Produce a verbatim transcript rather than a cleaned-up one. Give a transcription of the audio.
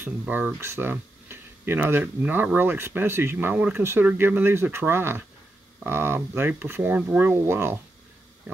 Bergs. So, you know, they're not real expensive. You might want to consider giving these a try. Um, they performed real well.